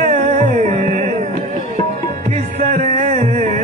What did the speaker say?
किस तरह।